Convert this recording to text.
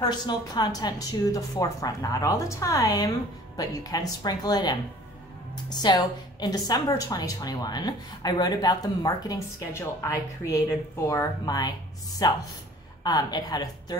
Personal content to the forefront. Not all the time, but you can sprinkle it in. So in December 2021, I wrote about the marketing schedule I created for myself. It had a